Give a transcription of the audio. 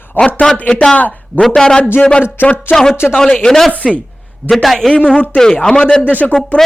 অর্থাৎ এটা গোটা রাজ্যে এবার চর্চা হচ্ছে। তাহলে এনআরসি, যেটা এই মুহূর্তে আমাদের দেশে খুব